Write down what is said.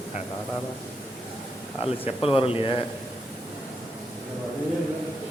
அடாடா. காலில் செப்பல் வரலையே.